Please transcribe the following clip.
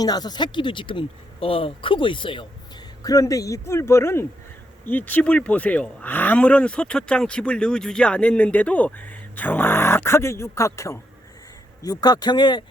나서 새끼도 지금 크고 있어요. 그런데 이 꿀벌은 이 집을 보세요. 아무런 소초장 집을 넣어주지 않았는데도 정확하게 육각형의.